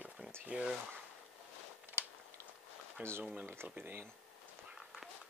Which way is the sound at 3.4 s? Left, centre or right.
Right.